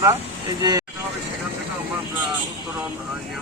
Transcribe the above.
এই যে হবে সেখান থেকে আমরা উত্তরণ।